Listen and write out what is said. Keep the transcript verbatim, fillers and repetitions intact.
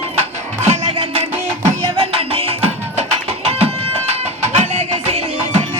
அழகன் நன்னே குயவன் நன்னே அழகு சிறு.